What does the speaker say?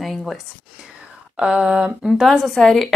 Né, em inglês. Então essa série,